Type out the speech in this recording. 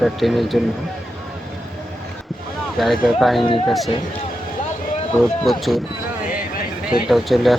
ট্রেনের জন্য। আরেকবার পানি নিতেছে, রোদ প্রচুর, ট্রেনটাও চলে।